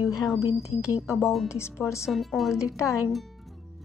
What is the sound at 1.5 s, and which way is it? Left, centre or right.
Speech, left.